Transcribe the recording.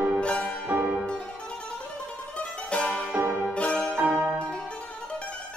(no speech)